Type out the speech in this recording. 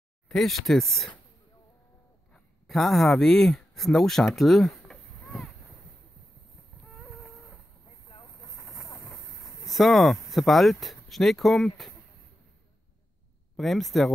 Test des KHW Snow Shuttle. So, sobald Schnee kommt, bremst der.